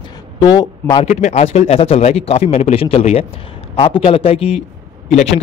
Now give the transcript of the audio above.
तो मार्केट में आजकल ऐसा चल रहा है कि काफ़ी मैनिपुलेशन चल रही है। आपको क्या लगता है कि इलेक्शन